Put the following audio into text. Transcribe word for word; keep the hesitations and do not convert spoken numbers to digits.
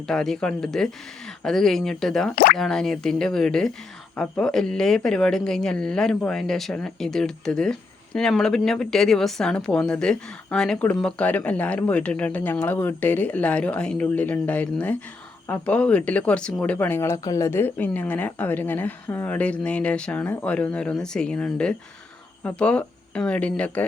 ആദ്യം കണ്ടത്. അത് കഴിഞ്ഞിട്ട് ഇതാ ഇതാണ് അനിയത്തിന്റെ വീട്. അപ്പോൾ എല്ലാ പരിപാടിയും കഴിഞ്ഞ് എല്ലാവരും പോയതിന്റെ ശേഷമാണ് ഇത് എടുത്തത്. പിന്നെ നമ്മൾ പിന്നെ പിറ്റേ ദിവസമാണ് പോകുന്നത്. അങ്ങനെ കുടുംബക്കാരും എല്ലാവരും പോയിട്ടുണ്ട്. ഞങ്ങളെ വീട്ടുകാർ എല്ലാവരും അതിന്റെ ഉള്ളിലുണ്ടായിരുന്നു. അപ്പോൾ വീട്ടിൽ കുറച്ചും കൂടി പണികളൊക്കെ ഉള്ളത്. പിന്നെ അങ്ങനെ അവരിങ്ങനെ അവിടെ ഇരുന്നതിന് ശേഷമാണ് ഓരോന്നോരോന്ന് ചെയ്യുന്നുണ്ട്. അപ്പോൾ വീടിന്റെ ഒക്കെ.